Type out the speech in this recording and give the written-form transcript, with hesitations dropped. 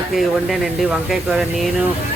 వండానండి వంకాయ కూర. నేను.